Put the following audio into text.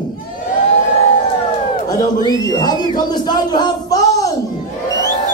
I don't believe you. Have you come this night to have fun?